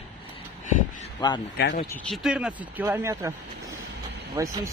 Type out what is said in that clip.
Ладно, короче, 14 километров. 800.